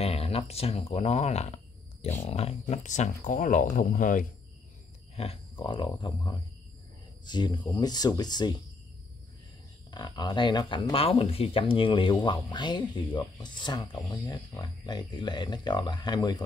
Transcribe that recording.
Nắp xăng của nó là dòng máy nắp xăng có lỗ thông hơi ha, có lỗ thông hơi, zin của Mitsubishi. Ở đây nó cảnh báo mình khi châm nhiên liệu vào máy thì gồm có xăng cộng với nhớt, mà đây tỷ lệ nó cho là 20%.